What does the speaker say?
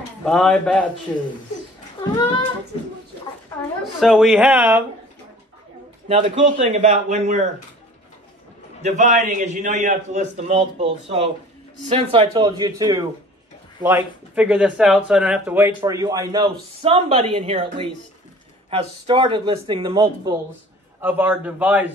By batches. So we have, now the cool thing about when we're dividing is you know you have to list the multiples. So since I told you to figure this out so I don't have to wait for you, I know somebody in here at least has started listing the multiples of our divisor.